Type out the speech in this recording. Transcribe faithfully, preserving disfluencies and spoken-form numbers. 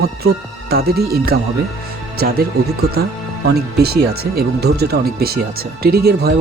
মাত্র তাদেরই ইনকাম হবে যাদের অভিজ্ঞতা অনেক বেশি আছে এবং ধৈর্যটা অনেক বেশি আছে। ট্রেডিংয়ের ভয়াবহ।